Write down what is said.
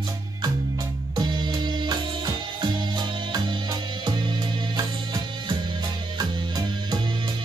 (no speech)